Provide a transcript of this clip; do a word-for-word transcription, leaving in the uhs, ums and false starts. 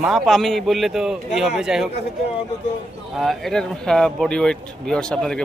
মাপ আমি বললে তো ই হবে, যাই হোক। আহ, এটার body weight viewers আপনাদেরকে।